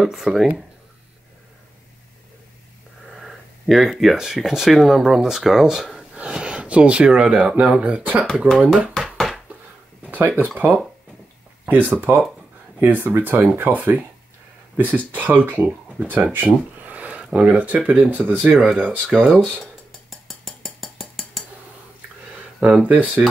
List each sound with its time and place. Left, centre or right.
0.0 s speech: centre
3.1 s speech: centre
8.5 s speech: centre
8.9 s a sound: centre
10.0 s speech: right
15.0 s speech: right
19.0 s speech: centre
19.6 s a sound: centre
22.6 s speech: centre